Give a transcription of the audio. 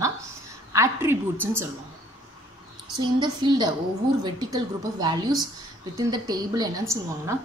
அட்ரிபியூட்ஸ்னு சொல்லுவாங்க. ஸோ இந்த ஃபீல்டை ஒவ்வொரு vertical group of values within the table என்னன்னு சொல்லுவாங்கன்னா